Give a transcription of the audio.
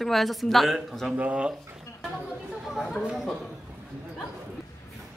수고 많으셨습니다. 네, 감사합니다.